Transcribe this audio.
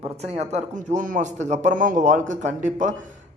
பிரச்சனையாக தான் இருக்கும். ஜூன் மாதத்துக்கு அப்புறமா உங்கள் வாழ்க்கை கண்டிப்பாக